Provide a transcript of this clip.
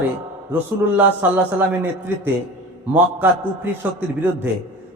রসুলুল্লাহ সাল্লাহ সাল্লামের নেতৃত্বে মক্কার কুফরি শক্তির বিরুদ্ধে।